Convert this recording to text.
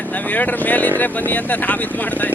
ನಾವು 2ರ ಮೇಲಿದ್ರೆ ಬನ್ನಿ ಅಂತ ನಾವು ಇದು ಮಾಡ್ತಾ.